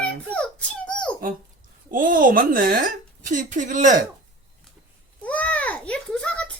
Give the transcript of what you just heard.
친구. 어. 오, 맞네. 피글렛. 우와, 얘 도사 같은.